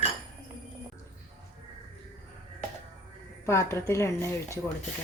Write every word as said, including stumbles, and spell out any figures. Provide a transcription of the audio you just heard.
പാത്രത്തിൽ എണ്ണ ഒഴിച്ച് കൊടുത്തിട്ടുണ്ട്.